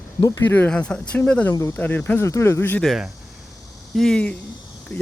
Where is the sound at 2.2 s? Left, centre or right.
Left.